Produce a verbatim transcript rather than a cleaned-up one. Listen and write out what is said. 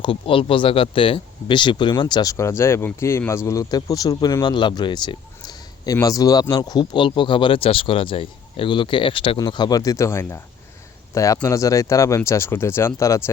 খুব অল্প জায়গাতে বেশি পরিমাণ চাষ করা যায় এবং কি এই মাছগুলোতে প্রচুর পরিমাণ লাভ রয়েছে। এই মাছগুলো আপনার খুব অল্প খাবারে চাষ করা যায়, এগুলোকে এক্সট্রা কোনো খাবার দিতে হয় না। তাই আপনারা যারা এই তারাবাইম চাষ করতে চান তারা চাই।